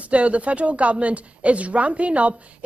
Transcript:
Though the federal government is ramping up